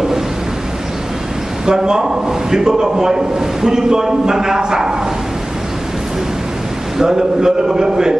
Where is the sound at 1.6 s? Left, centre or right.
Right.